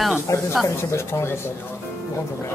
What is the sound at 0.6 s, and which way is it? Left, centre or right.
Speech, left.